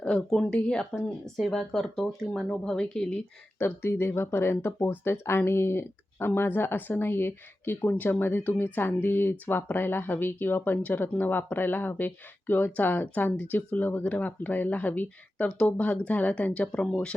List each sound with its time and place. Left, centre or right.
0.3 s speech: centre
3.6 s speech: left; by 17.2 s centre